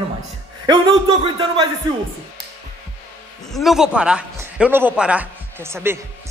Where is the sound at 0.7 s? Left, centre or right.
Centre.